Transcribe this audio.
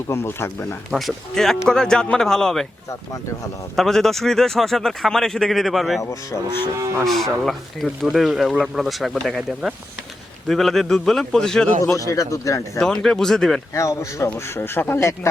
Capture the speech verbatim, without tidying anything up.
কম্বল থাকবে না। মাশাআল্লাহ, এক কথায় জাত মানে ভালো হবে। জাত মানটা ভালো হবে। তারপর যে দর্শক নিতে সরাসরি আপনার খামারে এসে দেখে নিতে পারবে। হ্যাঁ, অবশ্যই অবশ্যই। মাশাআল্লাহ, তো দুধের উলান পালা দর্শক একবার দেখাই দিই আমরা। দুই বেলা দিয়ে দুধ বললেন পঁচিশ লিটার দুধ পঁচিশ লিটার দুধ গ্যারান্টি। দহন করে বুঝে দিবেন। হ্যাঁ অবশ্যই অবশ্যই। সকালে একটা।